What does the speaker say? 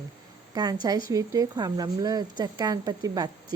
การใช้ชีวิตด้วยความล้ำเลิศจากการปฏิบัติ